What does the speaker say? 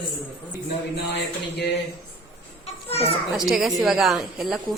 ವಿಘ್ನ ವಿನಾಯಕನಿಗೆ. ಅಷ್ಟೇ ಗೈಸ್, ಇವಾಗ ಎಲ್ಲ.